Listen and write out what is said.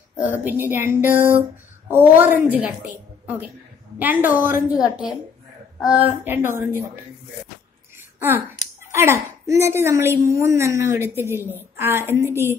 പിന്നെ രണ്ട് orange കട്ടയും. Okay, രണ്ട് ഓറഞ്ച് കട്ടയും, രണ്ട് ഓറഞ്ച് കട്ടയും. എടാ, എന്നിട്ട് നമ്മൾ ഈ മൂന്നെണ്ണം എടുത്തിട്ടില്ലേ, എന്നിട്ട്.